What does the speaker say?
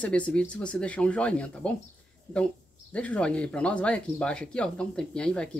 Receber esse vídeo se você deixar um joinha, tá bom? Então, deixa o joinha aí pra nós, vai aqui embaixo aqui, ó, dá um tempinho aí, vai aqui.